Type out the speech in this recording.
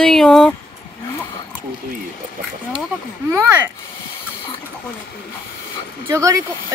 いよ。ちょうどいい。柔らかくない。うまい。じゃがりこ。